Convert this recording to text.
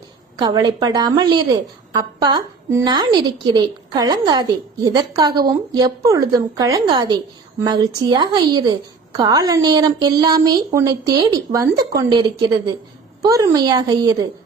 கவலைப்படாமல் இரு. அப்பா நான் இருக்கிறேன். கலங்காதே. எதற்காகவும் எப்பொழுதும் கலங்காதே. மகிழ்ச்சியாக இரு. கால நேரம் எல்லாமே உன்னை தேடி வந்து கொண்டிருக்கிறது. பொறுமையாக இரு.